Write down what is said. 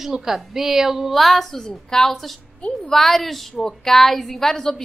No cabelo, laços em calças, em vários locais, em vários objetos.